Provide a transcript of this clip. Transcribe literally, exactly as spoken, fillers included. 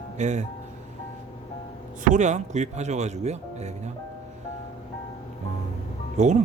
예, 소량 구입하셔가지고요. 예, 그냥 어, 요거는.